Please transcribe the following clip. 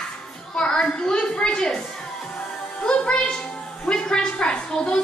For our glute bridges. Glute bridge with crunch press. Hold those.